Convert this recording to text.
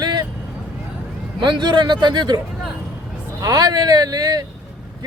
ಮಂಜೂರನ್ನು ತಂದಿದ್ರು. ಆ ವೇಳೆಯಲ್ಲಿ.